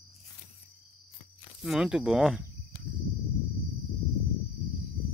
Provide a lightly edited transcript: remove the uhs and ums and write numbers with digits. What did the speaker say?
Muito bom.